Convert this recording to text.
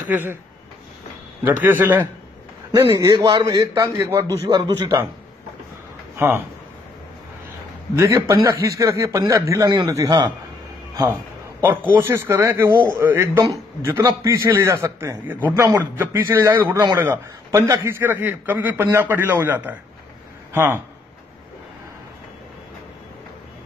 झटके से लें। नहीं नहीं, एक बार में एक टांग, एक बार दूसरी बार दूसरी टांग। हाँ देखिए, पंजा खींच के रखिए, पंजा ढीला नहीं होना चाहिए। हाँ हाँ, और कोशिश करें कि वो एकदम जितना पीछे ले जा सकते हैं। ये घुटना मुड़, जब पीछे ले जाएंगे तो घुटना मुड़ेगा। पंजा खींच के रखिए, कभी कभी पंजा आपका ढीला हो जाता है। हाँ।